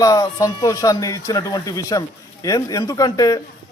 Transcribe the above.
సంతోషాన్ని ఇచ్చినటువంటి విషయం. ఎందుకంటే